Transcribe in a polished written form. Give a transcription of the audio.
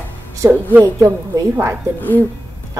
Sự dè chừng hủy hoại tình yêu.